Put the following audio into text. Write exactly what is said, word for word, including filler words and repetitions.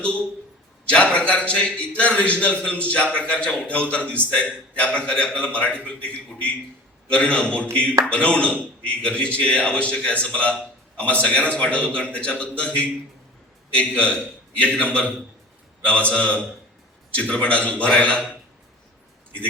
ज्या प्रकारचे इतर रिजनल फिल्म्स ज्या प्रकारच्या मोठ्या होताना दिसत आहेत, त्या प्रकारे आपल्याला मराठी फिल्म देखील मोठी करणं, मोठी बनवणं ही गरजेची आहे, आवश्यक आहे, असं मला आम्हा सगळ्यांनाच वाटत होतं. आणि त्याच्यामधनं ही एक एक नंबर नावाचा चित्रपट आज उभा राहिला. इथे.